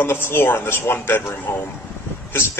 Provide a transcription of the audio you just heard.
On the floor in this one-bedroom home. His